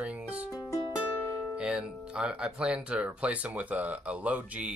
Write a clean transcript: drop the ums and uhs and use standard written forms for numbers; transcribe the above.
Strings, and I plan to replace them with a low G.